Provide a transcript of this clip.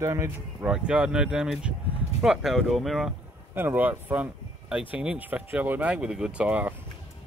Damage, right guard no damage, right power door mirror, and a right front 18-inch factory alloy mag with a good tyre.